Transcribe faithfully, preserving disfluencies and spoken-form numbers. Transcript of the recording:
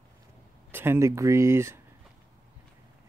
ten degrees.